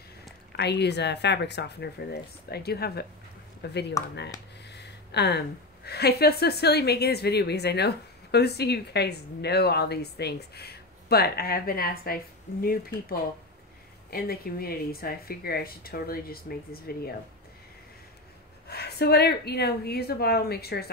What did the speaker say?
I use a fabric softener for this. I do have a video on that. I feel so silly making this video because I know most of you guys know all these things, but I have been asked by new people in the community, so I figure I should totally just make this video. So whatever, you know, use the bottle, make sure it's